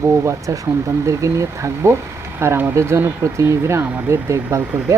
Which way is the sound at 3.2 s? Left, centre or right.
Right.